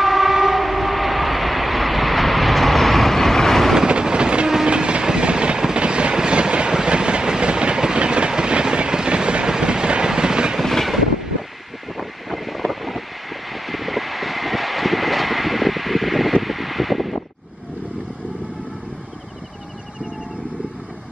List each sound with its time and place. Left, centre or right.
0.0 s train: centre
3.8 s train: right
10.6 s vehicle: centre
12.0 s vehicle: centre